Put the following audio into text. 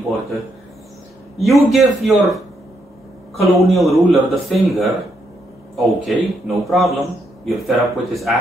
Imported. You give your colonial ruler the finger, okay, no problem. You're fed up with his